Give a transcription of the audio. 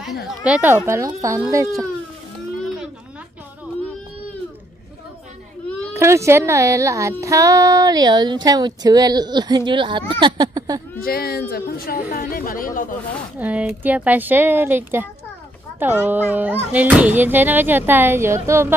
Bé tàu phải lông phán đây cho. Cứ chết này là thơ liệu sai một chữ như là ta. Trên giờ không sao ta nên mà đi lo đó. Chia bài xe đi cha. Tàu lên lì trên thế nó cho ta giờ tôi.